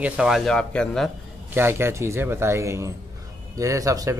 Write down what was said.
सवाल जवाब के अंदर क्या क्या चीज़ें बताई गई हैं। जैसे सबसे।